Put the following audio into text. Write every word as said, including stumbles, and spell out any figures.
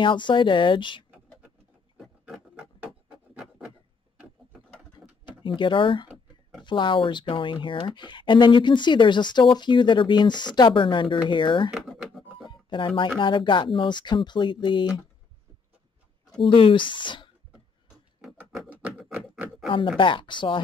Outside edge and get our flowers going here. And then you can see there's a still a few that are being stubborn under here that I might not have gotten those completely loose on the back. So I'll